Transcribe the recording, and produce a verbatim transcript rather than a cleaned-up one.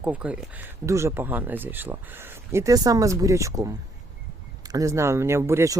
Морковка дуже погано зійшла. І те саме з бурячком. Не знаю, у мене бурячок.